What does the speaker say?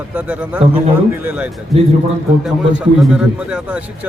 सत्ताधाऱ्यांना आव्हान दिलेलं आहे त्यांनी. Please report on court त्यामुळे number 2 immediately. सत्ताधाऱ्यांमध्ये आता अशी.